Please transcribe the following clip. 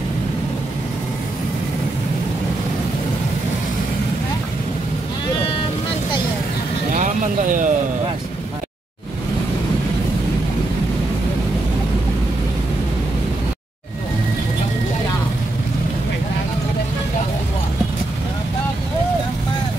Nyaman ta ya? Nyaman ta ya? Mas.